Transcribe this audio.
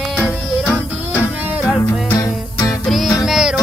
Le dieron dinero al juez. Primero.